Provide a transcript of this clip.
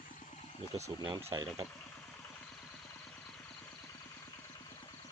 นี่ก็สูบน้ำใส่แล้วครับ